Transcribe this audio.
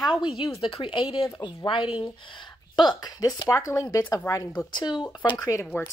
How we use the creative writing book, this Sparkling Bits of Writing Book 2 from Creative Words.